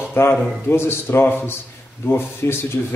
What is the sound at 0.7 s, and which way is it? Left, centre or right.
A man's voice, left.